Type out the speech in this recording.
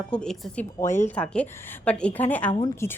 খুব excessive oil থাকে, but এখানে এমন কিছু।